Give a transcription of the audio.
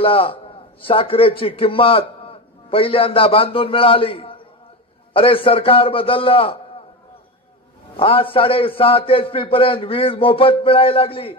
साखरेची किंमत पहिल्यांदा बांधून मिळाली. अरे सरकार बदललं, आज 7.5 HP पर्यंत वीज मोफत मिळायला लागली.